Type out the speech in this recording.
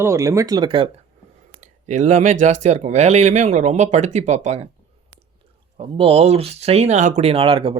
ஒரு லிமிட்டில் இருக்காது, எல்லாமே ஜாஸ்தியாக இருக்கும். வேலையிலுமே உங்களை ரொம்ப படுத்தி பார்ப்பாங்க. ரொம்ப ஓவர் ஸ்ட்ரெயின் ஆகக்கூடிய நாளாக இருக்க.